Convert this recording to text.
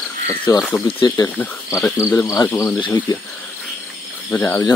കുറച്ച് ഉറക്കപ്പിച്ചൊക്കെ പറയുന്നതിൽ മാറി പോകുന്നുണ്ട്, ക്ഷമിക്കുക. അപ്പോൾ രാവിലെ.